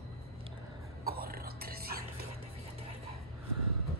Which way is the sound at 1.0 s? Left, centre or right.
Right.